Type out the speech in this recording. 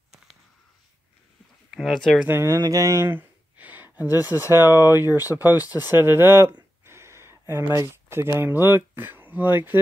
And that's everything in the game. And this is how you're supposed to set it up and make the game look like this.